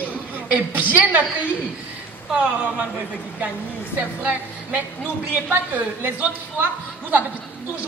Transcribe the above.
Et bien accueilli. Oh, Mademoiselle Gagny, c'est vrai. Mais n'oubliez pas que les autres fois, vous avez toujours